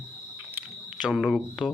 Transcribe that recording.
Chandragupta.